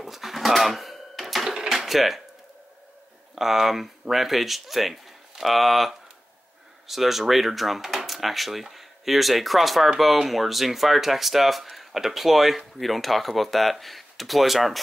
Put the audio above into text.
Okay. Rampage thing. So there's a Raider drum, actually. Here's a Crossfire bow, more Zing Firetech stuff. A deploy, we don't talk about that. Deploys aren't